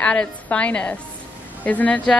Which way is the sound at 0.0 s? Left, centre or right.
Centre.